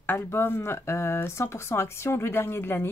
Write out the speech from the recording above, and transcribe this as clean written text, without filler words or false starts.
Album 100% Action, le dernier de l'année.